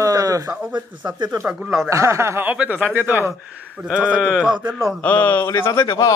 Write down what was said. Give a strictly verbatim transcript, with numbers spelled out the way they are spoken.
Ông biết sao chết tôi tao cũng lòng đấy. Ông biết sao chết tôi. Ờ, ờ, sao chết được.